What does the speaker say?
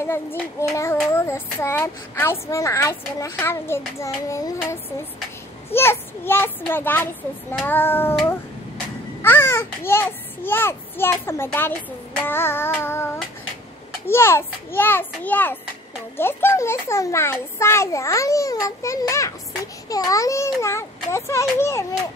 In the deep in the hole, the sun. I swim, I have a good time. And her says, yes, yes, my daddy says no. Ah, yes, yes, yes, my daddy says no. Yes, yes, yes. Now get to miss on my size and only want the mass. And only not that's right here.